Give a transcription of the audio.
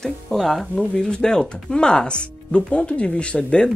lá no vírus Delta. Mas, do ponto de vista de